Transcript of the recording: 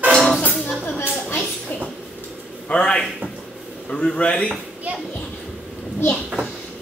Song up about ice cream. All right. Are we ready? Yep. Yeah. Yeah.